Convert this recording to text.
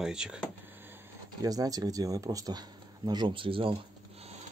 Я, знаете, как делал? Я просто ножом срезал.